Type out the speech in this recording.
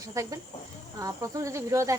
থাকবেন। প্রথম যদি ভিডিও।